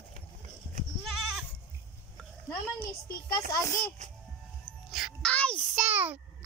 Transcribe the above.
Naman ni stikas agi. I said.